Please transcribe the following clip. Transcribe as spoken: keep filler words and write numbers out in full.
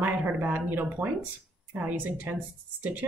I had heard about needlepoint, uh, using ten stitches.